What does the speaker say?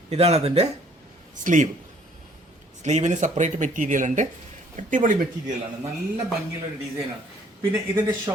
ഇതാണ് അതിന്റെ sleeve. സ്ലീവിന് separate material ഉണ്ട്. അടിപൊളി മെറ്റീരിയലാണ്, നല്ല ഭംഗിയുള്ള ഒരു ഡിസൈനാണ്. പിന്നെ ഇതിന്റെ